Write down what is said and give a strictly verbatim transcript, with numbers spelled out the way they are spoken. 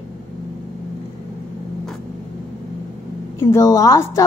In the last